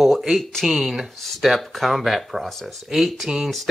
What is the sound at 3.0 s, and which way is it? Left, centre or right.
Speech, centre.